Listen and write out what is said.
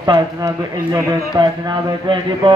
Pass number 11, pass number 24.